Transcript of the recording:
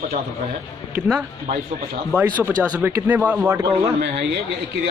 50 रुपये है। कितना? 2250। 2250 रुपये। कितने वाट का होगा? में है ये।